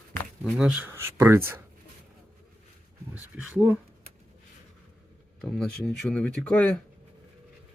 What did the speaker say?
На наш шприц. Ось пішло. Там наче нічого не витікає.